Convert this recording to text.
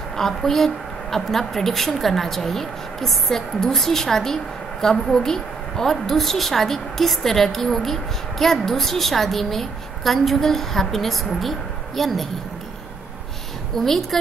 आपको यह अपना प्रेडिक्शन करना चाहिए कि दूसरी शादी कब होगी और दूसरी शादी किस तरह की होगी, क्या दूसरी शादी में कंजुगल हैप्पीनेस होगी या नहीं होगी। उम्मीद।